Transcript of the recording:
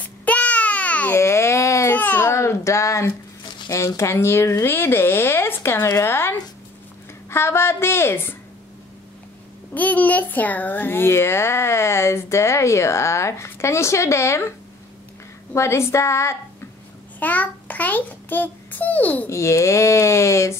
Yes, well done. And can you read this, Cameron? How about this? Dinosaur. Yes, there you are. Can you show them? What is that? Painted teeth. Yes.